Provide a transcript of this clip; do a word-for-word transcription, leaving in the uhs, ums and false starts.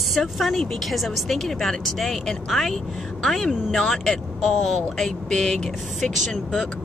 So funny because I was thinking about it today, and I, I am not at all a big fiction book.